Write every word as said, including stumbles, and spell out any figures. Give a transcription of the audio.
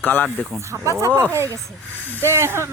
Colour দেখুন, ছাপা ছাপা হয়ে গেছে।